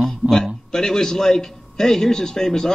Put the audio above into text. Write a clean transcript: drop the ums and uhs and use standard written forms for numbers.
But it was like, hey, here's this famous